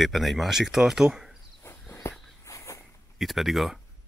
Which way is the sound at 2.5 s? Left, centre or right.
Left.